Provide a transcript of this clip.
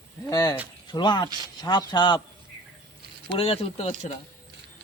হ্যাঁ, শোল মাছ, সাপ সাপ পড়ে গেছে, উঠতে পারছে না।